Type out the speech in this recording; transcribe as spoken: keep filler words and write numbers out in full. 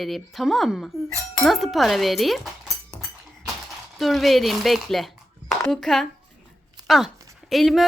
Vereyim, tamam mı? Nasıl para vereyim? Dur vereyim, bekle. Tuğkan al. Elimi.